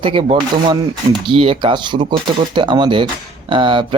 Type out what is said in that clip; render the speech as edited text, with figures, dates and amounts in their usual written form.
থেকে বর্ধমান গিয়ে কাজ শুরু করতে করতে আমাদের প্রায়।